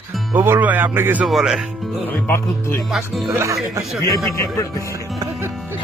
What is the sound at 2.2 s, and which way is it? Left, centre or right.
Speech, left.